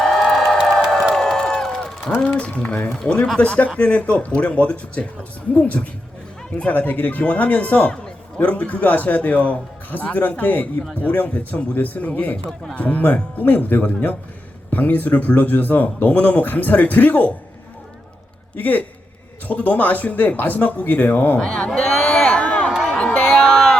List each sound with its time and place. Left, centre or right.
0.0 s crowd: centre
1.1 s a sound: centre
2.2 s speech: left
6.7 s a man's voice: left
18.5 s a man's voice: left
21.4 s a man's voice: centre
21.7 s a sound: centre